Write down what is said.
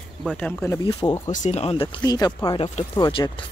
But I'm going to be focusing on the cleanup part of the project.